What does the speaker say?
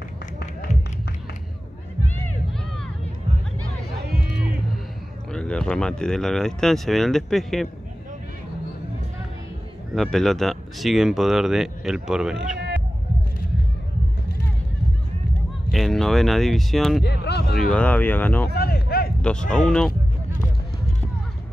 El remate de larga distancia, viene el despeje. La pelota sigue en poder de El Porvenir. En novena división, Rivadavia ganó 2-1.